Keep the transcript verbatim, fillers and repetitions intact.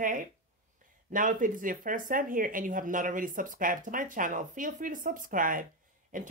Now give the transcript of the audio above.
Okay? Now, if it is your first time here and you have not already subscribed to my channel, feel free to subscribe and